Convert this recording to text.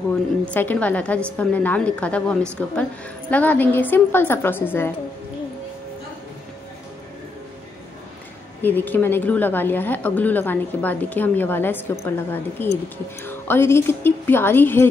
वो सेकंड वाला था जिस पर हमने नाम लिखा था वो हम इसके ऊपर लगा देंगे। सिंपल सा प्रोसीजर है। ये देखिए मैंने ग्लू लगा लिया है और ग्लू लगाने के बाद देखिए हम ये वाला इसके ऊपर लगा देंगे। ये देखिए, और ये देखिए कितनी प्यारी हेयर।